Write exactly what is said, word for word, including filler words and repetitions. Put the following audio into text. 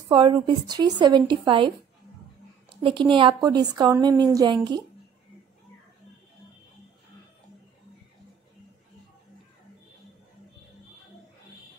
For rupees three seventy five, लेकिन ये आपको डिस्काउंट में मिल जाएंगी।